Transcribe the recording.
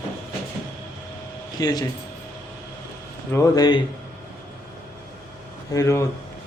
কি হয়েছে? রোদ, এই এই রোদ।